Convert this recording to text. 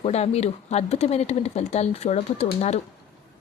కూడా మీరు అద్భుతమైనటువంటి ఫలితాలను చూడబోతూ ఉన్నారు.